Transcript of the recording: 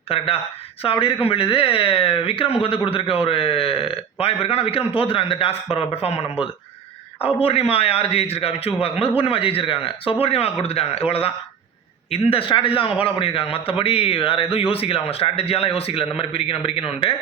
கரெக்டாக? ஸோ அப்படி இருக்கும் பொழுது விக்ரமுக்கு வந்து கொடுத்துருக்க ஒரு வாய்ப்பு இருக்குது. ஆனால் விக்ரம் தோத்துட்டான் இந்த டாஸ்க் பெர்ஃபார்ம் பண்ணும்போது. அப்போ பூர்ணிமா யார் ஜெயிச்சிருக்கா? விச்சு பார்க்கும்போது பூர்ணிமா ஜெயிச்சிருக்காங்க. ஸோ பூர்ணிமா கொடுத்துட்டாங்க. இவ்வளோதான். இந்த ஸ்ட்ராட்டஜி தான் அவங்க ஃபாலோ பண்ணியிருக்காங்க. மற்றபடி வேறு எதுவும் யோசிக்கல. அவங்க ஸ்ட்ராட்டஜியெல்லாம் யோசிக்கல, இந்த மாதிரி பிரிக்கணும் பிரிக்கணுன்ட்டு.